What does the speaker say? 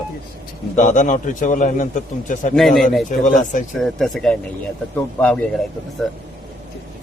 दादा not reachable आल्यानंतर तुमच्यासाठी नाही, reachable असायचे. तसं काय नाही. आता तो भाव वेगळा आहे, तो तसं.